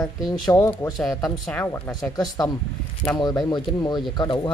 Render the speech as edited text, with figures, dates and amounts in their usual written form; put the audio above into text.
cái số của xe 86 hoặc là xe custom 50, 70, 90 gì có đủ.